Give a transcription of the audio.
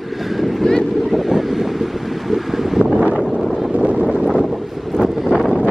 (no speech)